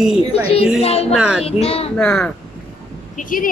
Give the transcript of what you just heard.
Di na, di na. Si Chiri.